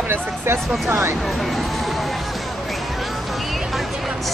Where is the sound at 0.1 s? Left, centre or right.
Right.